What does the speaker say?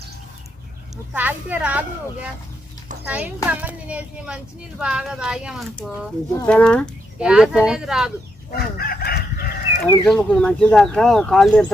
నువ్వు తాగితే రాదు గ్యాస్. టైంకి అన్నం తినేసి మంచినీళ్ళు బాగా తాగామనుకో నేను చెప్పానా? ఏం చెప్పా? గ్యాస్ అనేది రాదు. వెంకటమ్మ మంచి దాకా కాళ్ళు.